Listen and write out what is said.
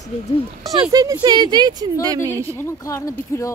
Ama seni sevdiği için demiş. Sonra dedi ki bunun karnı 1 kilo.